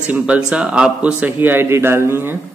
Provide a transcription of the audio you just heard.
Simple सा आपको सही आईडी डालनी है।